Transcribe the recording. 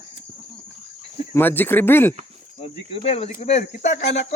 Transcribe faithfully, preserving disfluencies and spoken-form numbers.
Magic reveal. Magic Rebel, Magic Rebel. Kita kana ko.